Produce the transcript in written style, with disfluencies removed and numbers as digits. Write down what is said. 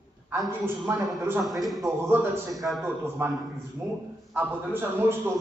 Αν και οι μουσουλμάνοι αποτελούσαν περίπου το 80% του οθωμανικού πληθυσμού, αποτελούσαν μόλις το